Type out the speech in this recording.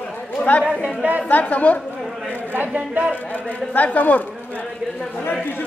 साहेब, साहेब समोर, साहेब समोर.